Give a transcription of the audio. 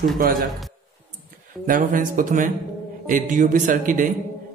শুরু করা যাক। দেখো ফ্রেন্ডস, প্রথমে এই ডিওবি সার্কিটে